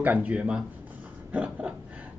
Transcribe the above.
感觉吗？